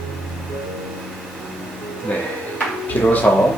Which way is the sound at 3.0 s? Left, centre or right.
Left.